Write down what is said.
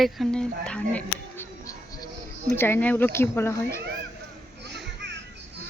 এখানে ধানের, আমি জানি না এগুলো কি বলা হয়।